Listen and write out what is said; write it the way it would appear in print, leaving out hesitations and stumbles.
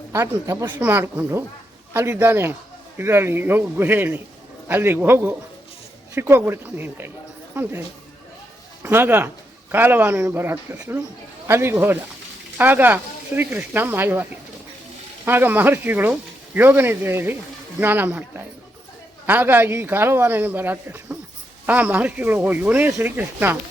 ಆತನ ತಪಸ್ಸು ಮಾಡಿಕೊಂಡು ಅಲ್ಲಿದ್ದಾನೆ, ಇದರಲ್ಲಿ ಯೋಗ ಗುಹೆಯಲ್ಲಿ, ಅಲ್ಲಿಗೆ ಹೋಗು, ಸಿಕ್ಕೋಗ್ಬಿಡ್ತಾನೆ ನಿನ್ನ ಕೈಗೆ ಅಂತ ಹೇಳಿ. ಆಗ ಕಾಲವಾನನೆಂಬ ರಾಕ್ಷಸನು ಅಲ್ಲಿಗೆ ಹೋದ. ಆಗ ಶ್ರೀಕೃಷ್ಣ ಮಾಯವಾಗಿದ್ದರು. ಆಗ ಮಹರ್ಷಿಗಳು ಯೋಗ ನಿದ್ರೆಯಲ್ಲಿ ಜ್ಞಾನ ಮಾಡ್ತಾಯಿದ್ರು. ಆಗ ಈ ಕಾಲವಾನನೆಂಬ ರಾಕ್ಷಸನು ಆ ಮಹರ್ಷಿಗಳು, ಇವನೇ ಶ್ರೀಕೃಷ್ಣ.